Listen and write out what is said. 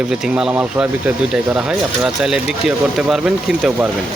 Everything মালামাল ক্রয় বিক্রয় দুইটাই করা হয়। আপনারা চাইলে বিক্রিও করতে পারবেন, কিনতেও পারবেন।